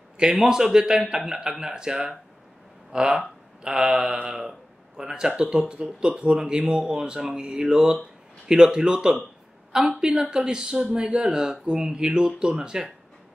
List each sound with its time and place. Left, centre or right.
0.2 s speech: right
4.4 s speech: centre